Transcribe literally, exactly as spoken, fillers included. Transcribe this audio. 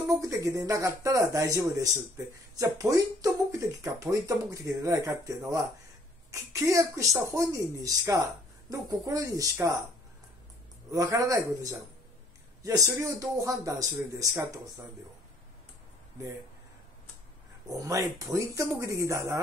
目的でなかったら大丈夫ですって。じゃあポイント目的かポイント目的でないかっていうのは、契約した本人にしか、の心にしかわからないことじゃん。じゃあそれをどう判断するんですかってことなんだよ。ね。お前ポイント目的だな。